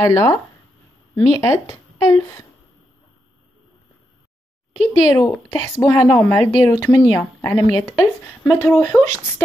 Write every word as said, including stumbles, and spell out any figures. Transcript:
على مئة ألف. كي ديروا تحسبوها normal، ديروا ثمانية على مئة ألف، ما تروحوش.